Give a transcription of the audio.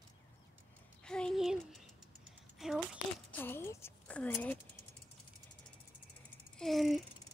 How are you? I hope your day is good. And.